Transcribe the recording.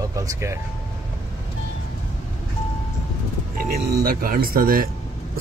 ಲೋಕಲ್ಸ್ಗೆ. ಇಲ್ಲಿಂದ ಕಾಣಿಸ್ತದೆ.